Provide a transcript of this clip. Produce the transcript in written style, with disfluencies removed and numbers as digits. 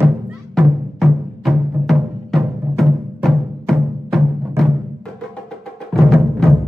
(no speech)